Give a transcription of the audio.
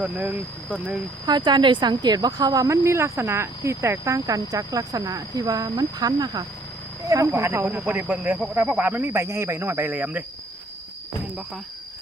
ต้นหนึ่งต้นหนึ่ง พระอาจารย์ได้สังเกตบ่คะว่ามันมีลักษณะที่แตกต่างกันจากลักษณะที่ว่ามันพันธุ์นะคะ เอ๊ะผักหวานเนี่ยผมบ่ได้เบิ่งเลยเพราะผักหวานมันมีใบใหญ่ใบน้อยใบแหลมเด้ แม่นบ่คะ?